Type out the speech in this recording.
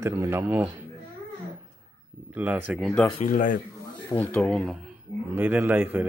Terminamos la segunda fila de punto 1. Miren la diferencia.